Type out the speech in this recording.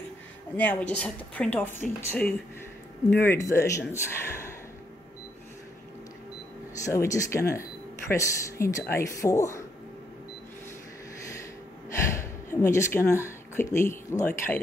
And now we just have to print off the two mirrored versions. So we're just going to press into A4 and we're just going to quickly locate